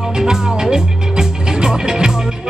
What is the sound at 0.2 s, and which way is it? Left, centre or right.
Music, centre.